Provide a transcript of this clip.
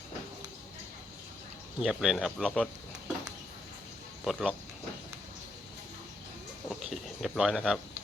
เงียบเลยนะครับ ล็อกรถ ปลดล็อก โอเค เรียบร้อยนะครับ